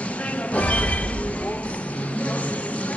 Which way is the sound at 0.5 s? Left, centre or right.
Left.